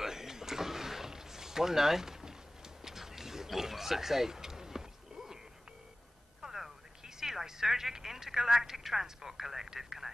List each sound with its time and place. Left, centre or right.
0.0 s a sound: centre
2.8 s roaring cats: centre
6.4 s telephone: centre
7.2 s speech: centre